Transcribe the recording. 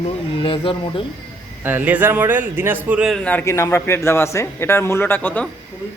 Laser model. Laser model, দিনাজপুরের আর কি number plate দেওয়া আছে। এটার মূল্যটা কত?